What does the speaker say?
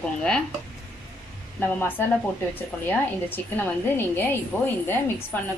நம்ம மசாலா போட்டு வச்சுருக்கோம் இல்லையா, இந்த சிக்கனை வந்து நீங்கள் இப்போது இந்த மிக்ஸ் பண்ண.